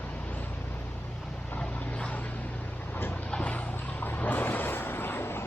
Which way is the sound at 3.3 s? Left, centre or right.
Left.